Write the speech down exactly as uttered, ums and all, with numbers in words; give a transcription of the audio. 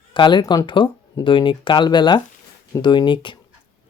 কালের কণ্ঠ, দৈনিক কালবেলা, দৈনিক।